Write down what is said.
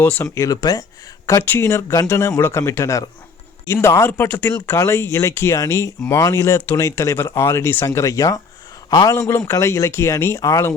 கோஷம் எழுப்ப கட்சியினர் கண்டன முழக்கமிட்டனர். இந்த ஆர்ப்பாட்டத்தில் கலை இலக்கிய அணி மாநில துணைத் தலைவர் ஆலடி சங்கரையா, ஆலங்குளம் கலை இலக்கிய அணி ஆலங்குளம்.